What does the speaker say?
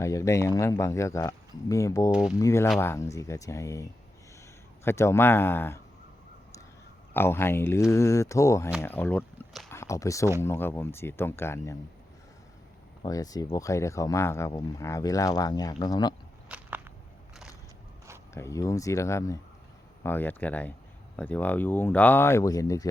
อยากได้หยังลางบางเทื่อก็บ่มีเวลาว่างจั่งซี้ ก็สิให้เขาเจ้ามาเอาให้หรือโทรให้เอารถเอาไปส่งเนาะครับผม สิต้องการหยัง บ่าวยัดสิบ่ค่อยได้เข้ามาครับผม หาเวลาว่างยากเนาะครับเนาะ ก็อยู่จั่งซี้ล่ะครับนี่ บ่าวยัดก็ได้ ว่าสิว่าอยู่จั่งใดบ่เห็นจักเทื่อ